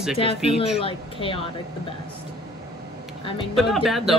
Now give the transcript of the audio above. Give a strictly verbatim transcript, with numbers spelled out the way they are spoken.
Sick of peach. Definitely like chaotic the best. I mean, no, But not bad though.